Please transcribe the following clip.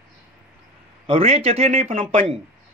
រាជធានីភ្នំពេញ។